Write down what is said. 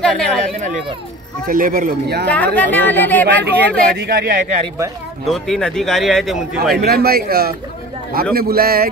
करने वाले। लेबर। अच्छा, लेबर लोग। काम करने वाले लेबर बोल रहे। अधिकारी आए थे आरिफ भाई, दो तीन अधिकारी आए थे म्युनिसिपालिटी। इमरान भाई, आपने बुलाया है।